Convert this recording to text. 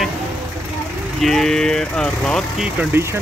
ये रात की कंडीशन।